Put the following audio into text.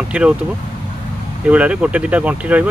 ଗଣ୍ଠି ରହୁଥିବ ଏଇଭଳିଆରେ, ଗୋଟେ ଦୁଇଟା ଗଣ୍ଠି ରହିବ।